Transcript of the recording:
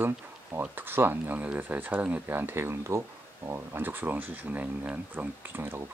특수한 영역에서의 촬영에 대한 대응도 만족스러운 수준에 있는 그런 기종이라고.